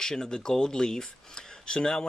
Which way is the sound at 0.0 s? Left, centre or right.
Centre.